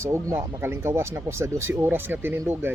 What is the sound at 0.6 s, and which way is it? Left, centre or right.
Speech, right.